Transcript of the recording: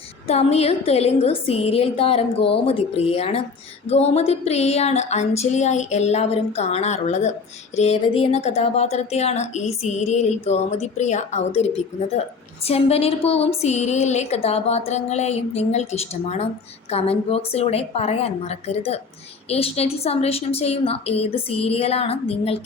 Tamil, Telugu serial താരം ഗോമതി പ്രിയയാണ്. ഗോമതി പ്രിയയാണ് അഞ്ജലിയായി എല്ലാവരും കാണാറുള്ളത്. രേവതി എന്ന കഥാപാത്രത്തെയാണ് ഈ സീരിയലിൽ ഗോമതി പ്രിയ അവതരിപ്പിക്കുന്നത്. ചെമ്പനീർ പൂവും സീരിയലിലെ കഥാപാത്രങ്ങളെയും നിങ്ങൾക്കിഷ്ടമാണോ? കമൻറ്റ് ബോക്സിലൂടെ പറയാൻ മറക്കരുത്. ഏഷ്യനെറ്റിൽ സംപ്രേഷണം ചെയ്യുന്ന ഏത് സീരിയലാണ് നിങ്ങൾക്ക്?